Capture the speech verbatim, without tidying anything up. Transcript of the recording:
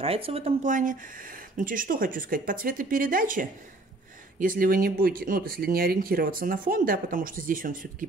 Нравится в этом плане. Значит, что хочу сказать. По цветопередаче, если вы не будете, ну, если не ориентироваться на фон, да, потому что здесь он все-таки